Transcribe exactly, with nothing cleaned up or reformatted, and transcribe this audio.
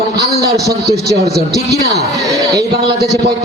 আল্লাহর সন্তুষ্টি অর্জন, ঠিক কিনা? এই বাংলাদেশে।